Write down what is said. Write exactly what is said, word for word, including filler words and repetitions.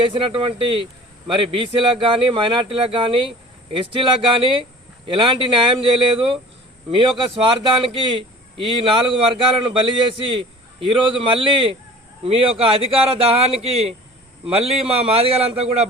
చేసినటువంటి మరి బీసీలకు కానీ, మైనార్టీలకు కానీ, ఎస్టీలకు కానీ ఎలాంటి న్యాయం చేయలేదు. మీ యొక్క స్వార్థానికి ఈ నాలుగు వర్గాలను బలి చేసి ఈరోజు మళ్ళీ మీ యొక్క అధికార దాహానికి మళ్ళీ మా మాదిగలంతా కూడా.